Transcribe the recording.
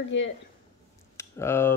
Forget.